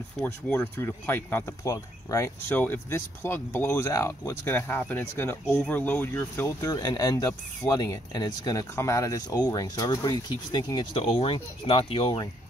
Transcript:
Force water through the pipe, not the plug, right? So if this plug blows out, what's going to happen? It's going to overload your filter and end up flooding it, and it's going to come out of this O-ring. So everybody keeps thinking it's the O-ring. It's not the O-ring.